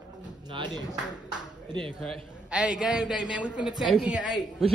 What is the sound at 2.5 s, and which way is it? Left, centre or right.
A man's voice, centre.